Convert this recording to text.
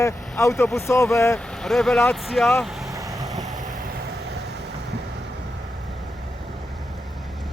Autobusowe, rewelacja.